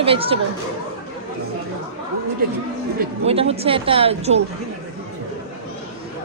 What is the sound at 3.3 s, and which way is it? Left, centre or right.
A woman's voice, centre.